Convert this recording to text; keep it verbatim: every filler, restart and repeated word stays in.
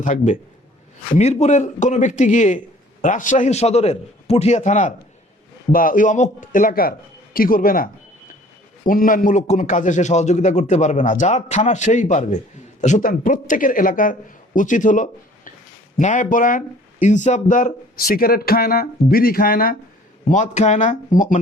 থাকবে। মিরপুরের কোনো ব্যক্তি গিয়ে রাজশাহীর সদরের পুঠিয়া থানার বা ওই অমুক এলাকার কি করবে না, উন্নয়নমূলক কোনো কাজে সে সহযোগিতা করতে পারবে না, যার থানা সেই পারবে। সুতরাং প্রত্যেকের এলাকার উচিত হলো ন্যায়পরায়ণ, ইনসাফদার, সিগারেট খায় না, বিড়ি খায় না, মদ খায় না, মানে।